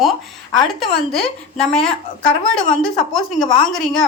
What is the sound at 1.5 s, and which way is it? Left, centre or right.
Speech, centre.